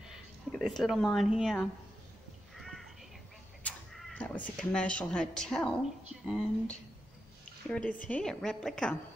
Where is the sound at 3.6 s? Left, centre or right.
Left.